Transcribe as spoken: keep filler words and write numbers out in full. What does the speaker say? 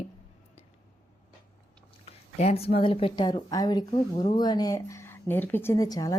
Dance మొదలుపెట్టారు. ఆవిడకు గురువు అనే నేర్పించింది చాలా.